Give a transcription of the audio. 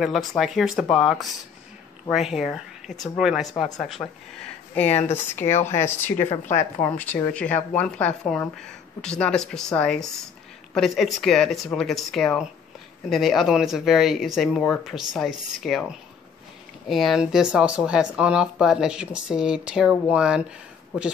It looks like. Here's the box right here. It's a really nice box actually. And the scale has two different platforms to it. You have one platform which is not as precise, but it's good. It's a really good scale. And then the other one is a more precise scale. And this also has on-off button, as you can see, Tier 1, which is